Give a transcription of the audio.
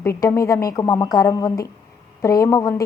బిడ్డ మీద మీకు మమకారం ఉంది, ప్రేమ ఉంది.